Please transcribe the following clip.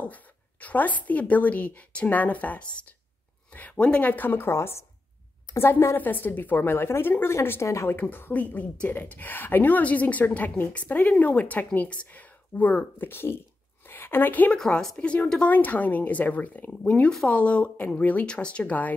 Trust the ability to manifest. One thing I've come across is I've manifested before in my life, and I didn't really understand how I completely did it. I knew I was using certain techniques, but I didn't know what techniques were the key. And I came across, because, you know, divine timing is everything. When you follow and really trust your guide,